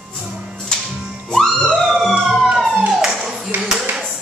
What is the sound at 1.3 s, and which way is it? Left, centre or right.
Police car, centre.